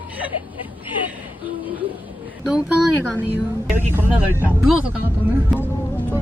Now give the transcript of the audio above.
너무 편하게 가네요. 여기 겁나 넓다. 누워서 가, 너는?